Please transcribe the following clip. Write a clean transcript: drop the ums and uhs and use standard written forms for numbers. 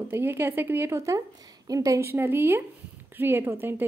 होता है। ये कैसे क्रिएट होता है? इंटेंशनली ये क्रिएट होता है।